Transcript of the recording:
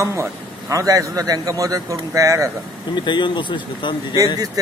मत हांव जाय सुद्दां तांकां मदत करूंक तयार आसा. तुमी थंय येवन बसूंक शकता? एक दीस.